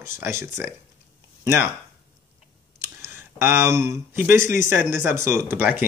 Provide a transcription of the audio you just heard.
I should say. Now, he basically said in this episode, the Black King.